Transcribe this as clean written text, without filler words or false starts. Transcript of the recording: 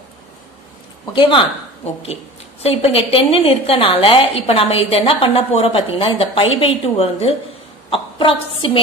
ஓகேவா? Okay. So இப்போ இங்க 10 இருக்கனால இப்போ நம்ம இது என்ன பண்ண போறோம் பார்த்தீங்கன்னா, இந்த பை பை 2 வந்து அப்ராக்சிமேட்.